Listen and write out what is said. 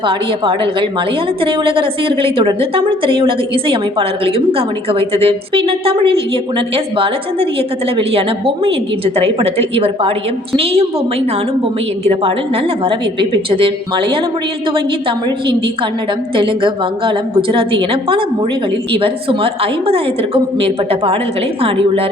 பாடிய பாடல்கள் மலையாள திரையுலக ரசிகர்களை தொடர்ந்து தமிழ் திரையுலக இசையமைப்பாளர்களையும் கவனிக்க வைத்தது. பின்னர் தமிழில் இயக்குனர் எஸ். பாலச்சந்தர் இயக்கத்தில் வெளியான பொம்மை என்கின்ற திரைப்படத்தில் இவர் பாடிய நீயும் பொம்மை நானும் பொம்மை என்கிற பாடல் நல்ல வரவேற்பை பெற்றது. மலையாள மொழியில் துவங்கி தமிழ், ஹிந்தி, கன்னடம், தெலுங்கு, வங்காளம், குஜராத்தி என பல மொழிகளில் இவர் சுமார் 50,000க்கும் மேற்பட்ட பாடல்களை பாடியுள்ளார்.